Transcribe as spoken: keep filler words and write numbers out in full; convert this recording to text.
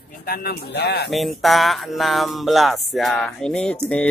Minta enam belas. Minta enam belas ya. Ini jenis.